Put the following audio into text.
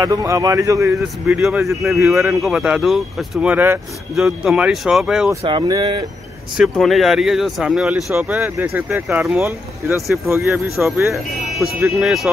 दूँ हमारी जो इस वीडियो में जितने व्यूअर हैं उनको बता दूँ, कस्टमर है, जो हमारी शॉप है वो सामने शिफ्ट होने जा रही है। जो सामने वाली शॉप है देख सकते हैं कार मॉल, इधर शिफ्ट होगी अभी शॉप ये कुछ वीक में।